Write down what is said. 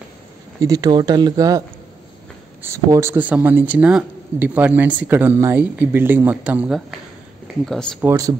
ఇది టోటల్గా స్పోర్ట్స్కు సంబంధించిన డిపార్ట్మెంట్స్ ఇక్కడ ఉన్నాయి ఈ బిల్డింగ్ మొత్తంగా. ఇంకా స్పోర్ట్స్.